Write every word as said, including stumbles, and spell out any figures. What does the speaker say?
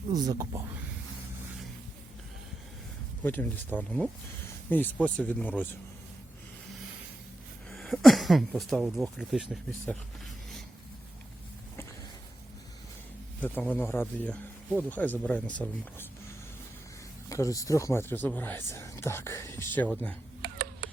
Закопав. Потім дістану. Ну, мій спосіб від морозів. Поставив у двох критичних місцях, де там виноград є воду, хай забирає на себе мороз. Кажуть, з трьох метрів забирається. Так, і ще одне.